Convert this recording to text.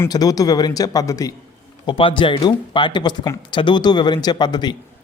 చదువుతూ వివరించే పద్ధతి. ఉపాధ్యాయుడు పాఠ్యపుస్తకం చదువుతూ వివరించే పద్ధతి.